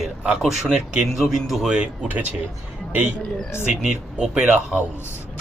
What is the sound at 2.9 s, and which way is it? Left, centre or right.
Speech, right.